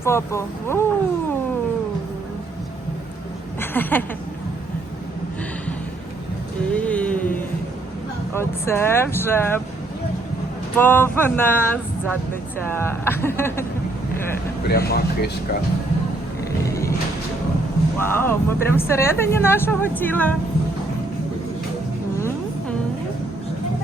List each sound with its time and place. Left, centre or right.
0.0 s a woman's voice: centre
3.6 s a sound: centre
6.7 s a sound: centre
8.3 s a woman's voice: centre
10.8 s a woman's voice: centre
14.7 s speech: left
16.6 s music: centre
17.9 s a woman's voice: centre